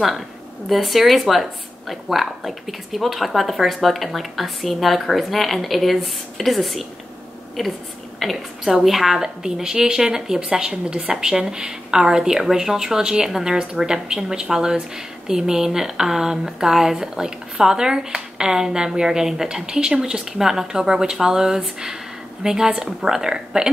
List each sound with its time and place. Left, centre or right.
0.7 s a woman's voice: centre